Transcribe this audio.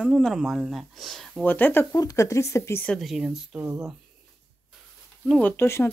Ну, нормальная. Вот, эта куртка 350 гривен стоила. Ну, вот точно.